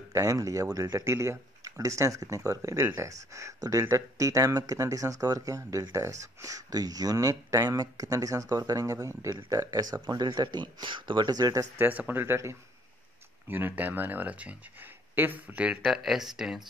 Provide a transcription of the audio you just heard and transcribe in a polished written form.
Time लिया वो delta T लिया, और डिस्टेंस कितने कवर किया, डेल्टा एस। तो delta T time में कितना डिस्टेंस कवर किया, डेल्टा एस। तो यूनिट टाइम में कितना डिस्टेंस कवर करेंगे भाई, delta S upon delta T. तो what is delta S upon delta T, unit time में आने वाला change. If delta S tends